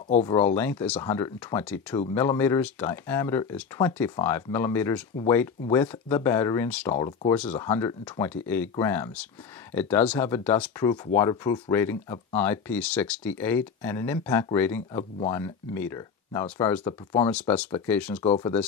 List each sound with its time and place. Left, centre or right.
0.1 s speech: centre
18.2 s speech: centre